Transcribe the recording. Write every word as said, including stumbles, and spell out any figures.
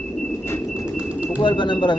Ukwali pa nambala.